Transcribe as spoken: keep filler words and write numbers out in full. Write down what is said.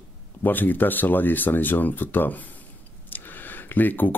Varsinkin tässä lajissa niin se on tota, liikkuu.